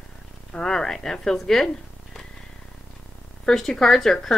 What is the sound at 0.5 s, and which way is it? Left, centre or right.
A woman's voice, centre.